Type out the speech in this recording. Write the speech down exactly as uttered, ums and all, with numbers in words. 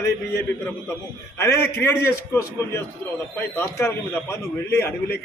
BJP ప్రభుత్వము అనేది create చేసుకోసుకొని చేస్తున్నావు తప్ప, తాత్కాలికమే తప్ప నువ్వు వెళ్ళి అడవిలోకి.